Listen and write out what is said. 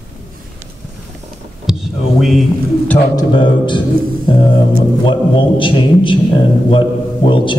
So we talked about what won't change and what will change.